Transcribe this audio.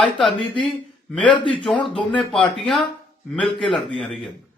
راجدھانی دی میئر دی چون دونے پارٹیاں مل کے لڑدیاں رہیاں۔